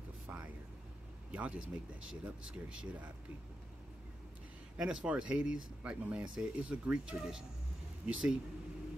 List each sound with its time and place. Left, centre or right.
0.3 s vehicle: right
1.3 s speech: right
4.7 s speech: centre